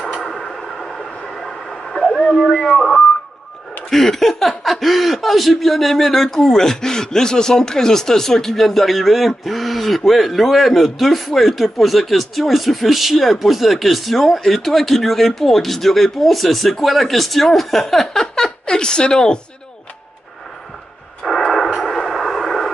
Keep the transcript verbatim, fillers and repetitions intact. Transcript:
Ah, j'ai bien aimé le coup. Les soixante-treize stations qui viennent d'arriver. Ouais, l'O M, deux fois, il te pose la question, il se fait chier à poser la question, et toi qui lui réponds en guise de réponse, c'est quoi la question? Excellent.